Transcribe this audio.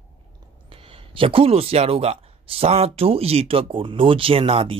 ယခုလိုဆရာတို့ကဇာတိုးအရေအတွက်ကိုလိုချင်တာဒီ